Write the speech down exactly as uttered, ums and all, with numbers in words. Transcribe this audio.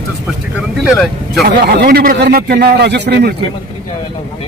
स्पष्टीकरण दिलेलं आहे. हगवणे प्रकरणात त्यांना राजश्रय मिळतोय. मुख्यमंत्री ज्या वेळेला होते.